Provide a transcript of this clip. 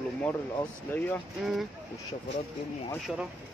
الأمور الأصلية والشفرات دول 10.